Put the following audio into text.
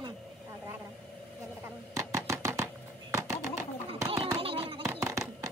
दोबारा करो, जल्दी बता दूँ।